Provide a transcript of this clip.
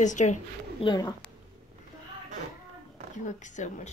Sister Luna. You look so much.